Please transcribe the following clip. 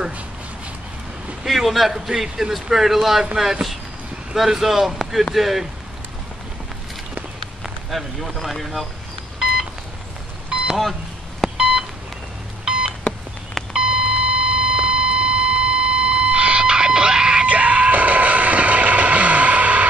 He will not compete in this Buried Alive match. That is all. Good day. Evan, you want to come out here and help? Come on.